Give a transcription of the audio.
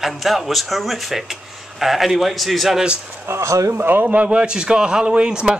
And that was horrific. Anyway, Susanna's at home. Oh my word, she's got a Halloween.